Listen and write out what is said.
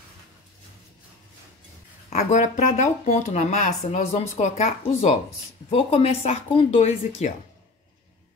Agora, para dar o ponto na massa, nós vamos colocar os ovos. Vou começar com 2 aqui, ó.